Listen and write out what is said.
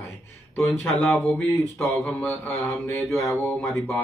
तो इंशाल्लाह वो भी स्टॉक हमने जो है वो हमारी बात।